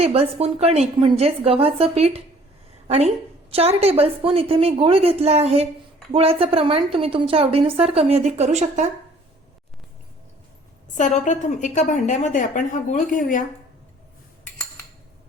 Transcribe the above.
Tablespoon कणिक म्हणजेच गव्हाचं पीठ आणि 4 टेबलस्पून इथे मी गूळ घेतला आहे. गुळाचं प्रमाण तुम्ही तुमच्या आवडीनुसार कमी अधिक करू शकता. सर्वप्रथम एका भांड्यामध्ये आपण हा गूळ घेऊया.